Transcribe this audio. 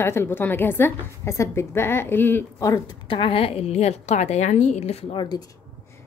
البطانة جاهزة. هثبت بقى الأرض بتاعها اللي هي القاعدة يعني اللي في الأرض دي.